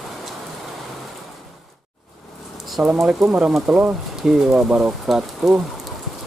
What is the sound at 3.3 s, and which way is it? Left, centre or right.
Speech, right.